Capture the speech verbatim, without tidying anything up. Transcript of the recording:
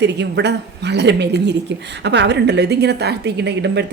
ഇവിടെ വളരെ മെലിഞ്ഞിരിക്കും. അപ്പോൾ അവരുണ്ടല്ലോ ഇതിങ്ങനെ താഴ്ത്തിങ്ങനെ ഇടുമ്പോഴത്തേക്ക്.